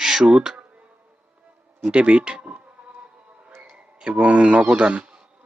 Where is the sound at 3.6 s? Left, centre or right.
Right.